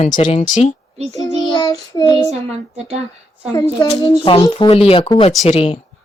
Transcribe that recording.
సంచరించి Pisidia దేశమంతటా సంచరించి పంఫూలియకు వచ్చిరి.